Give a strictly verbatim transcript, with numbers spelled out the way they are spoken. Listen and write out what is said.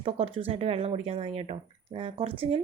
ഇപ്പോൾ കുറച്ച് ദിവസമായിട്ട് വെള്ളം കുടിക്കാൻ തുടങ്ങി കേട്ടോ. കുറച്ചെങ്കിലും.